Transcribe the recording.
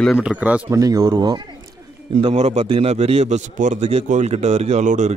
Kilometre cross பண்ணி இங்கே வருவோம். இந்த முறை பார்த்தீங்கன்னா பெரிய பஸ் போகிறதுக்கே கோவில் கிட்ட வரைக்கும் அலோடு இருக்குது.